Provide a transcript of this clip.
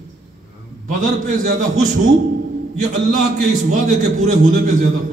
बदर पे ज़्यादा खुश हूँ या अल्लाह के इस वादे के पूरे होने पे ज़्यादा?